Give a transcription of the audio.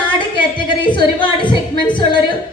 ഒരുപാട് കാറ്റഗറീസ്, ഒരുപാട് സെഗ്മെന്റ്സ് ഉള്ളൊരു.